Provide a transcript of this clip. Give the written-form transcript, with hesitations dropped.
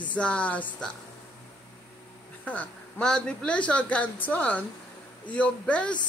Disaster. Manipulation can turn your best.